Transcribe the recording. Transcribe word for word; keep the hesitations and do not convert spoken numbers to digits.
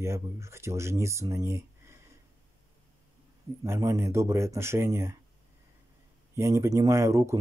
Я бы хотел жениться на ней. Нормальные, добрые отношения. Я не поднимаю руку.